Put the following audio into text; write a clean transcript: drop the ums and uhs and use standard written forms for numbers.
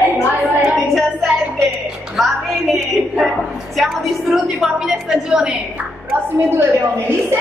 Vai, vai, vai. 17, va bene. Siamo distrutti qua a fine stagione. Prossime due abbiamo Melissa.